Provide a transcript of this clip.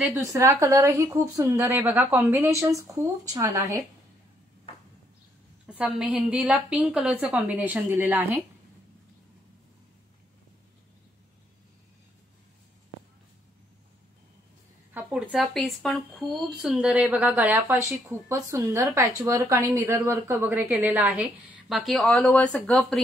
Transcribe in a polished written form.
दुसरा कलरही खूप सुंदर आहे बघा, कॉम्बिनेशन खूप छान आहेत. असा मेहंदीला पिंक कलरचं कॉम्बिनेशन दिलेलं आहे. हा पुढचा पीस पण खूप सुंदर आहे बघा, गळ्यापाशी खूपच सुंदर पॅचवर्क आणि मिरर वर्क वगैरे केलेला आहे. बाकी ऑल ओव्हर सगळं.